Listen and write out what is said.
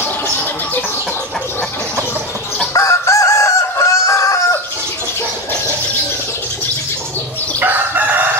(no speech)